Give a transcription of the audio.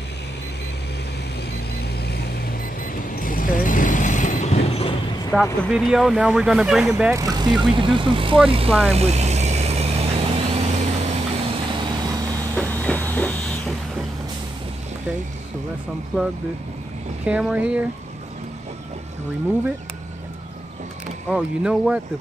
Okay. Stop the video. Now we're going to bring it back and see if we can do some sporty flying with it. Okay, so let's unplug the camera here and remove it. Oh, you know what? The